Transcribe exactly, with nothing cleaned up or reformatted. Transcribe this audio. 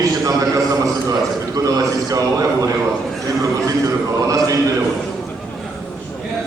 Ще там така сама ситуація. Підходила сільська голова, говорила, свої пропозиції робила, вона стоїть біля вас.